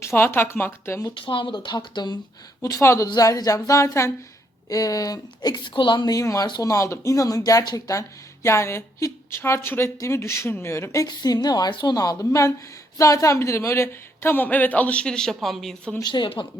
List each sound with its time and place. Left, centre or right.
0.0 s speech: left
1.1 s speech: left
2.6 s speech: left
2.8 s speech: left
3.2 s a woman's voice: left
6.1 s speech: left
11.0 s a woman's voice: left
11.7 s speech: left
11.9 s speech: left; by 16.0 s centre
16.0 s speech: left